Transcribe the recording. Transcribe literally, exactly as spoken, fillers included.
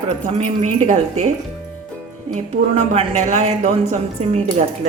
प्रथम मी मीठ घालते. हे पूर्ण भांड्याला हे दोन चमचे मीठ घातलं.